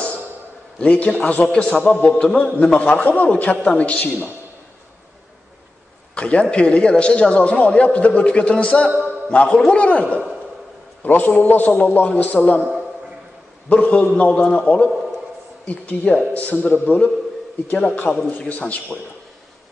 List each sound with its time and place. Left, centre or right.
0.7 s a man's voice: left
6.1 s a man's voice: left
11.0 s a man's voice: left
13.7 s a man's voice: left
15.6 s a man's voice: left